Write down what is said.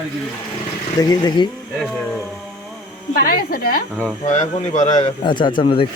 দেখি দেখি। বাড়া গেছে রে। হ্যাঁ, এখনই বাড়ায় গেছে। আচ্ছা আচ্ছা, আমরা দেখি।